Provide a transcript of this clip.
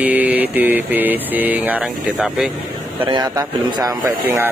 Divisi Karanggede, tapi ternyata belum sampai di